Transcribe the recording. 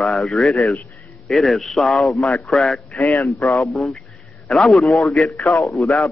It has solved my cracked hand problems, and I wouldn't want to get caught without